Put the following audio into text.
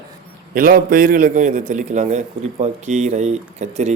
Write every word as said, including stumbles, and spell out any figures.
எல்லா பயிர்களுக்கும் இதை தெளிக்கலாங்க. குறிப்பாக கீரை, கத்திரி.